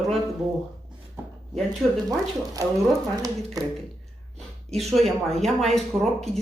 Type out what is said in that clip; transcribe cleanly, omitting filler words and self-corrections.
Рот, бо я нічого не бачу, але рот в мене відкритий. І що я маю? Я маю з коробки.